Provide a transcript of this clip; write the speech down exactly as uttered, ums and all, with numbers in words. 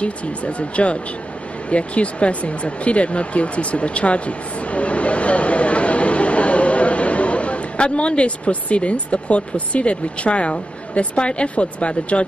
Duties as a judge. The accused persons have pleaded not guilty to the charges. At Monday's proceedings, the court proceeded with trial despite efforts by the judge.